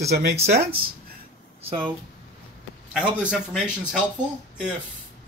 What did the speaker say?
Does that make sense? So I hope this information is helpful. If